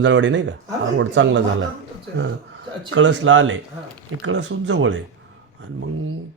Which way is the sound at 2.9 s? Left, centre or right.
Right.